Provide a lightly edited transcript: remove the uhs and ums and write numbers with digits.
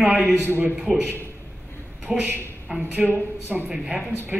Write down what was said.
I use the word push. Push until something happens,